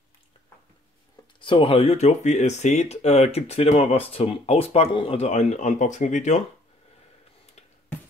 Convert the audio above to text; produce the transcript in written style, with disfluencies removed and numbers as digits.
So, hallo YouTube, wie ihr seht, gibt es wieder mal was zum Auspacken, also ein Unboxing-Video.